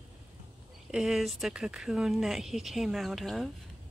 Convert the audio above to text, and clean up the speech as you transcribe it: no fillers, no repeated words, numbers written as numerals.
Is the cocoon that he came out of.